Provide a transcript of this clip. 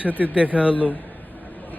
সাথে দেখা হলো।